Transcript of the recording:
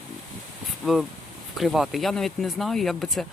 вкривати. Я навіть не знаю, як би це.